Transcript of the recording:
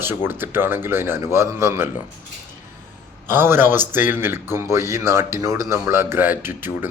കൊടുത്തിട്ടാണെങ്കിലും അതിന് അനുവാദം തന്നല്ലോ. ആ ഒരവസ്ഥയിൽ നിൽക്കുമ്പോൾ ഈ നാട്ടിനോട് നമ്മൾ ആ ഗ്രാറ്റിറ്റ്യൂഡ്.